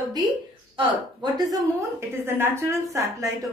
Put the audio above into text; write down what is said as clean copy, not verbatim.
Of the Earth. What is the moon? It is the natural satellite of